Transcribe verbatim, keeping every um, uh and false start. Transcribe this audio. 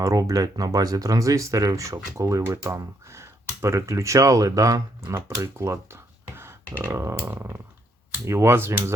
Роблять на базі транзисторів, щоб коли ви там переключали, да, наприклад, е- і у вас він.